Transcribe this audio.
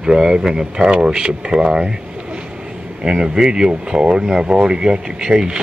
Drive and a power supply and a video card, and I've already got the case.